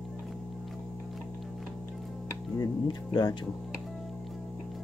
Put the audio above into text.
Ele é muito prático.